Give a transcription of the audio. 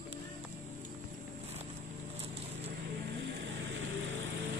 (no speech)